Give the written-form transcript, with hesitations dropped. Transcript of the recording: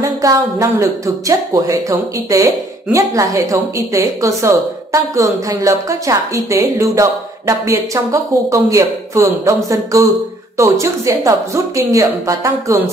Nâng cao năng lực thực chất của hệ thống y tế, nhất là hệ thống y tế cơ sở, tăng cường thành lập các trạm y tế lưu động, đặc biệt trong các khu công nghiệp, phường đông dân cư, tổ chức diễn tập rút kinh nghiệm và tăng cường.